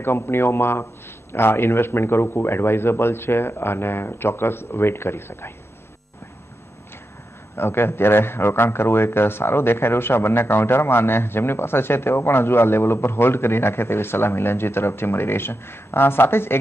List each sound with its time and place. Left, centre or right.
0.0 s a man's voice: left
7.5 s a man's voice: left